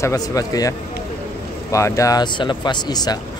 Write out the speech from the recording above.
Sahabat-sahabatku ya, pada selepas Isya.